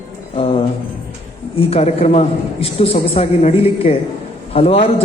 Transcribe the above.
ಈ ಕಾರ್ಯಕ್ರಮ ಇಷ್ಟು ಸೊಗಸಾಗಿ ನಡೀಲಿಕ್ಕೆ ಹಲವಾರು.